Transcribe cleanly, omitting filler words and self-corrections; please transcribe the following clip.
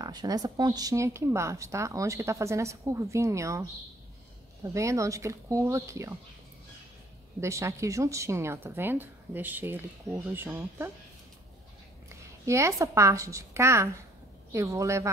Nessa pontinha aqui embaixo, tá? Onde que tá fazendo essa curvinha, ó. Tá vendo? Onde que ele curva aqui, ó. Vou deixar aqui juntinho, ó, tá vendo? Deixei ele curva junta. E essa parte de cá, eu vou levar.